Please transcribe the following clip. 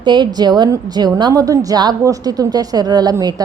ते जेवणामधून ज्या गोष्टी तुमच्या शरीराला मिळतात.